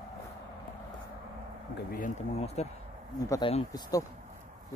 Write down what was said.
Gabihan to mga master. May pa tayo ng pisto.